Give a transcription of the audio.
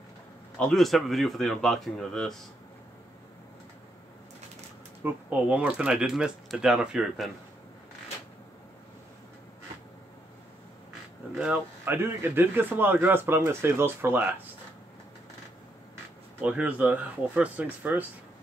I'll do a separate video for the unboxing of this. Oop, oh, one more pin I did miss, the Dino Fury pin. And now, I did get some autographs, but I'm going to save those for last. Well, first things first.